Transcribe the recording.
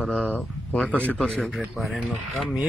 Con esta situación? Que reparen los caminos.